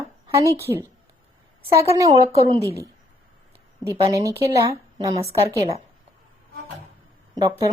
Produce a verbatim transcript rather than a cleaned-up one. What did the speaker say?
हा निखिल, सागरने ओळख करून दिली. दीपाने निखिलला नमस्कार केला. डॉक्टर.